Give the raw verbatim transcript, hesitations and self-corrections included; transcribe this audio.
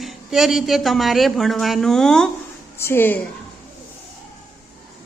તે રીતે તમારે ભણવાનું છે.